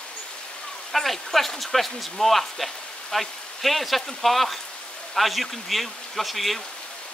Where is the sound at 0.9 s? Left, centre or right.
Centre.